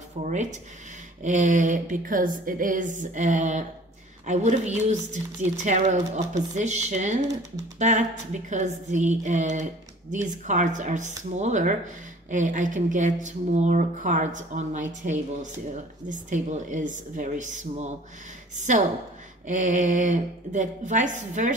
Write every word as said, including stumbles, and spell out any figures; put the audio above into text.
For it, uh, because it is, uh, I would have used the Tarot of Opposition, but because the uh, these cards are smaller, uh, I can get more cards on my table. So this table is very small. So uh, the vice versa.